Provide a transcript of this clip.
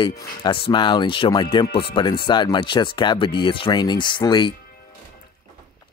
I smile and show my dimples, but inside my chest cavity it's raining sleet.